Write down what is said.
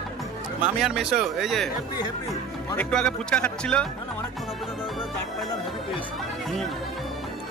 মামি আর মেশো এই যে একটু আগে ফুচকা খাচ্ছিল।